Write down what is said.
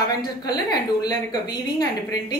Lavender colour and உள்ள இருக்க weaving and printing.